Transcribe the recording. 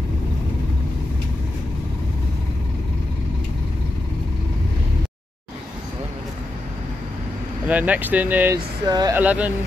And then next in is 11.